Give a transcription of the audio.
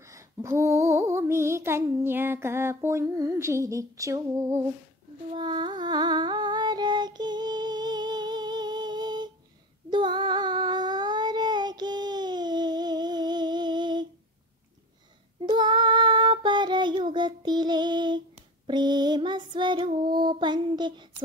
ഭൂമി കന്യക പുഞ്ചിരിച്ചു. ദ്വാരകേ ദ്വാരകേ ദ്വാപരയുഗത്തിലെ പ്രേമസ്വരൂപന്റെ.